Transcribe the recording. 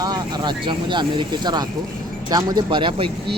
राज्यामध्ये अमेरिकेच्या राहतो, त्यामध्ये बऱ्यापैकी.